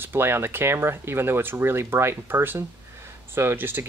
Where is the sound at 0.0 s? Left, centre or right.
Right.